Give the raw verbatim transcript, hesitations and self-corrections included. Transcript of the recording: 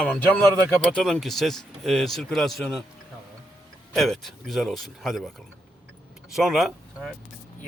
Tamam, camları da kapatalım ki ses e, sirkülasyonu. Tamam. Evet, güzel olsun. Hadi bakalım. Sonra Sonra.